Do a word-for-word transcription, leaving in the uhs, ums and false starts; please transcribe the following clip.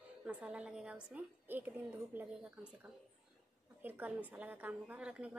मसाला लगेगा उसमें, एक दिन धूप लगेगा कम से कम, फिर कल मसाला का काम होगा। रखने के बाद।